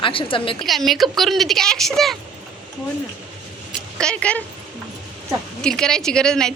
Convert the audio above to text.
अक्षरचा makeup काय makeup करून देते काय अक्षरचा? हो ना. कर कर, तिला करायची गरज नाही.